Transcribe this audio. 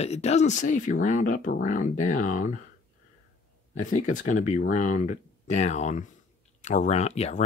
It doesn't say if you round up or round down. I think it's going to be round down or round, yeah,